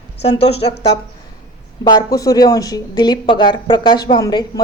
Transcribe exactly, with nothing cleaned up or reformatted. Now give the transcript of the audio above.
Santosh Jagtap, Barku Suryavanshi, Dilip Pagar, Prakash Bhamre.